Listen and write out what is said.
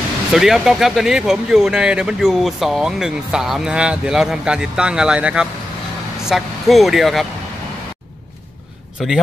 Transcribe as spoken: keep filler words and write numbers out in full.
สวัสดีครับก๊อฟครับตอนนี้ผมอยู่ใน ดับเบิลยู สองหนึ่งสาม นะฮะเดี๋ยวเราทำการติดตั้งอะไรนะครับ สักครู่เดียวครับ สวัสดีครับ